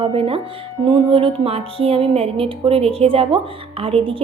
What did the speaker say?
হবে না। নুন হলুদ মাখিয়ে আমি ম্যারিনেট করে রেখে যাব। আর এদিকে।